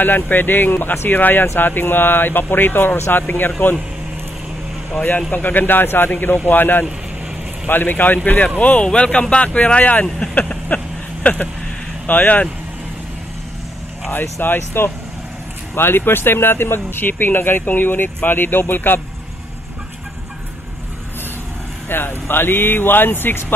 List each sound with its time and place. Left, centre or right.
0.0 s speech: left
5.3 s speech: left
10.0 s speech: centre
10.3 s vehicle: left
11.3 s speech: left
14.4 s speech: left
21.8 s speech: left